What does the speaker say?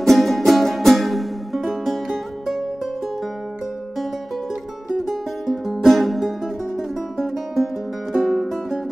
(no speech)